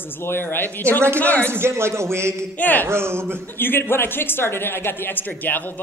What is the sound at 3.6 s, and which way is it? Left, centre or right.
A man's voice, left.